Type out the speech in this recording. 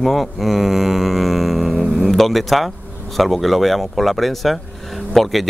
Dónde está, salvo que lo veamos por la prensa, porque